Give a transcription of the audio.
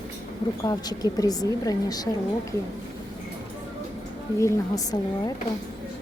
Рукавчики призібрані, широкі, вільного силуету.